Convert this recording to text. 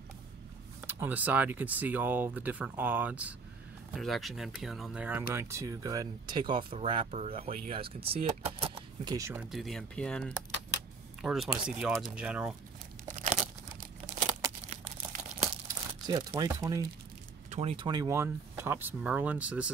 On the side, you can see all the different odds. There's actually an NPN on there. I'm going to go ahead and take off the wrapper. That way you guys can see it in case you want to do the NPN or just want to see the odds in general. So yeah, 2020, 2021 Topps Merlin. So this